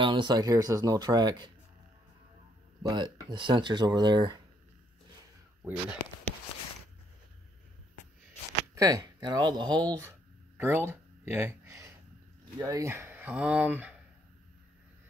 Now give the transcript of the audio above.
On this side here it says no track, but the sensor's over there. Weird. Okay, got all the holes drilled. Yay. Yay.